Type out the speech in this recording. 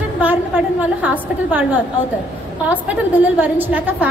బారిన పడిన వాళ్ళు హాస్పిటల్ పాలు అవుతారు. హాస్పిటల్ బిల్లులు భరించలేక.